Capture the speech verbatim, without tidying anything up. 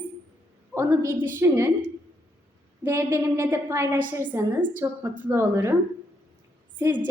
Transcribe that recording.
Onu bir düşünün ve benimle de paylaşırsanız çok mutlu olurum. Sizce